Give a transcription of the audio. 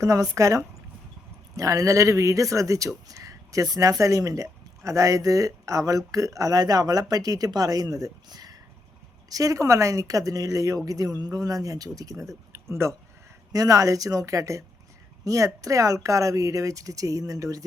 നമസ്കാരം. ഞാനിന്നലെ ഒരു വീഡിയോ ശ്രദ്ധിച്ചു, ജസ്ന സലീമിന്റെ. അതായത് അവളെ പറ്റിയിട്ട് പറയുന്നത്. ശരിക്കും പറഞ്ഞാൽ എനിക്കതിനുള്ള യോഗ്യത ഉണ്ടോ എന്നാണ് ഞാൻ ചോദിക്കുന്നത്. ഉണ്ടോ? നീ ഒന്ന് ആലോചിച്ച് നോക്കിയാട്ടെ. നീ എത്ര ആൾക്കാരാ വീഡിയോ വെച്ചിട്ട് ചെയ്യുന്നുണ്ട് ഒരു